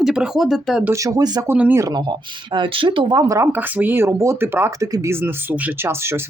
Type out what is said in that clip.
Приходите до чогось закономірного. Чи то вам в рамках своєї роботи, практики, бізнесу вже час щось.